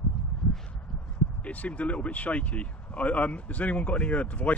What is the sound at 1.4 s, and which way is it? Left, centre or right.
Speech, left.